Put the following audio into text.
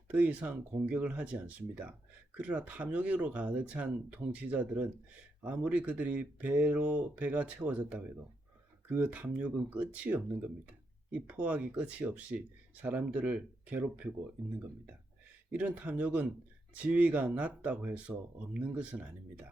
더 이상 공격을 하지 않습니다. 그러나 탐욕으로 가득 찬 통치자들은 아무리 그들이 배가 채워졌다고 해도 그 탐욕은 끝이 없는 겁니다. 이 포악이 끝이 없이 사람들을 괴롭히고 있는 겁니다. 이런 탐욕은 지위가 낮다고 해서 없는 것은 아닙니다.